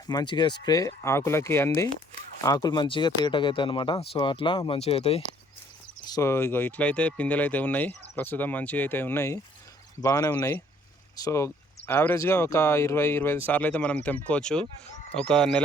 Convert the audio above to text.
మంచిగా స్ప్రే ఆకులకి అంది ఆకులు మంచిగా తేటగా అవుతాయి అనమాట. సో అట్లా మంచిగా అవుతాయి. సో ఇగో ఇట్లయితే పిందెలు అయితే ఉన్నాయి ప్రస్తుతం, మంచిగా అయితే ఉన్నాయి, బాగానే ఉన్నాయి. సో యావరేజ్గా ఒక 20-25 సార్లు అయితే మనం తెంపుకోవచ్చు ఒక నెల.